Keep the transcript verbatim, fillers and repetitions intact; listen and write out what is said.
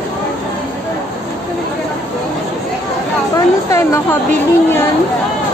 Paano tayo makabili niyan?